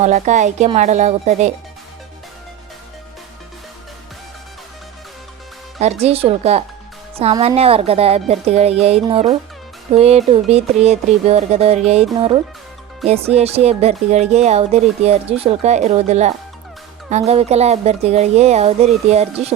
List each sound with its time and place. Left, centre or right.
0.0 s speech: centre
5.8 s speech: centre